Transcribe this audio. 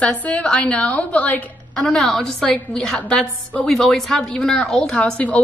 Obsessive, I know, but like, I don't know, just like we have, that's what we've always had. Even our old house, we've always